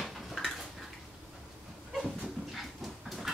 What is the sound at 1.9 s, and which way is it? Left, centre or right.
Dog, centre.